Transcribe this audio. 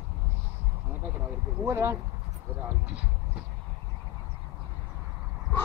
പോവല്ലേ?